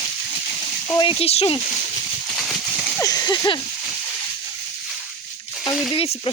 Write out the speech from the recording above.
Ой, який шум. А ви дивіться.